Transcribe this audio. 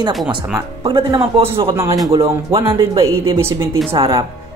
Na po masama. Pagdating naman po sa sukat ng kanyang gulong, 100 by 80 by 17 sa harap.